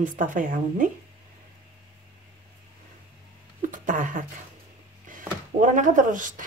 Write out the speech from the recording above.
مصطفى يعاونني نقطعها هكا، ورانا غادي نرش.